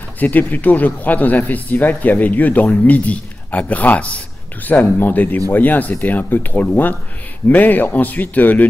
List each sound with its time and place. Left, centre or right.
0.2 s speech: left